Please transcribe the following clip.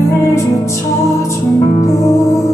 조차 전부.